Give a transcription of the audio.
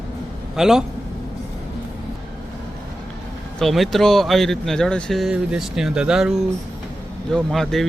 હાલો, તો મિત્રો, આવી રીતના જડે છે વિદેશની અંદર દારૂ. જો મહાદેવી.